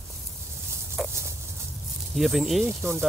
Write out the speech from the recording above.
Hier bin ich und